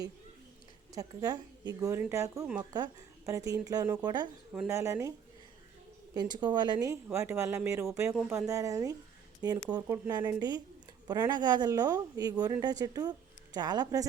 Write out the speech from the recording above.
చక్కగా ఈ గోరింటాకు మొక్క ప్రతి ఇంట్లోనూ కూడా ఉండాలని, పెంచుకోవాలని, వాటి వల్ల మీరు ఉపయోగం పొందాలని నేను కోరుకుంటున్నానండి. పురాణ గాథల్లో ఈ గోరింటాకు చెట్టు చాలా ప్రసిద్ధి.